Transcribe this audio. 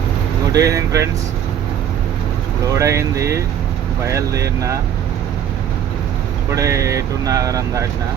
Good evening friends, load అయింది, బయలుదేరిన. ఇప్పుడే ఏటూరు నాగారం దాటిన.